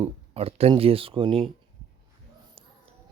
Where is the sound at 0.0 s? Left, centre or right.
Right.